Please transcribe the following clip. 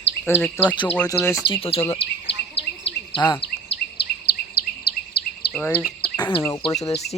তো দেখতে পাচ্ছ উপরে চলে এসেছি। তো চলো, হ্যাঁ, তো ভাই উপরে চলে এসেছি।